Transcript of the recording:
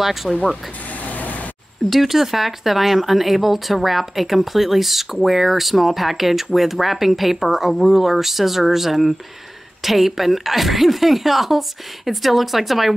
Actually work. Due to the fact that I am unable to wrap a completely square small package with wrapping paper, a ruler, scissors, and tape and everything else, it still looks like somebody